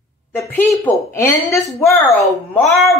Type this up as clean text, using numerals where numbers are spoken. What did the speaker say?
The people in this world more